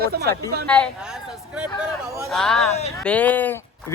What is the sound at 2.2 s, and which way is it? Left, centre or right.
Speech, centre.